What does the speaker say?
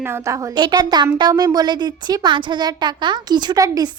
নাও তাহলে। এটার দামটাও আমি বলে দিচ্ছি 5000 টাকা। কিছুটা।